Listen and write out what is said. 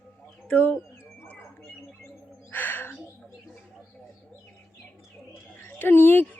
তো এটা নিয়ে।